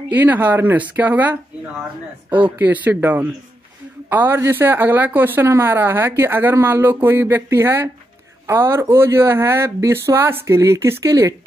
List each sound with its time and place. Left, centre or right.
0.1 s speech: right
2.6 s speech: right